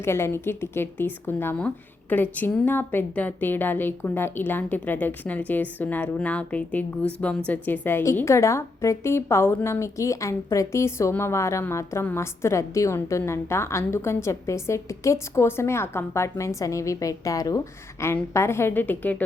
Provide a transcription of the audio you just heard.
వెళ్ళడానికి టికెట్ తీసుకుందాము. ఇక్కడ చిన్న పెద్ద తేడా లేకుండా ఇలాంటి ప్రదక్షిణలు చేస్తున్నారు. నాకైతే గూస్ బంప్స్ వచ్చేసాయి. ఇక్కడ ప్రతి పౌర్ణమికి అండ్ ప్రతి సోమవారం మాత్రం మస్తు రద్దీ ఉంటుందంట. అందుకని చెప్పేసి టికెట్స్ కోసమే ఆ కంపార్ట్మెంట్స్ అనేవి పెట్టారు. And per head ticket.